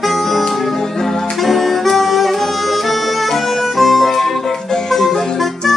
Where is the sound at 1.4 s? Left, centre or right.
Centre.